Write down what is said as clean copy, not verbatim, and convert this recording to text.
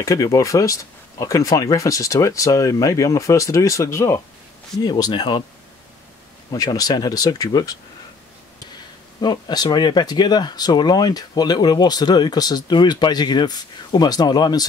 It could be a world first. I couldn't find any references to it, so maybe I'm the first to do this as well. Yeah, it wasn't that hard. Once you understand how the circuitry works. Well, that's the radio back together, it's all aligned. What little there was to do, because there is basically almost no alignments.